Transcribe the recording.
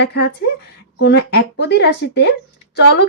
লেখা আছে কোনো একপদী রাশিতে চলক।